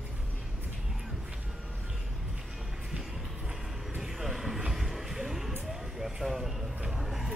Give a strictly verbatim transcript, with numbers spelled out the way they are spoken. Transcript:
여기 왔다 갔다.